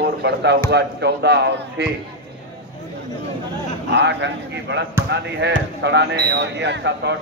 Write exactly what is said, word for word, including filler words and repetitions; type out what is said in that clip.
बढ़ता हुआ चौदह और छह, आठ अंक की बढ़त बना ली है सड़ा ने और ये अच्छा शॉट।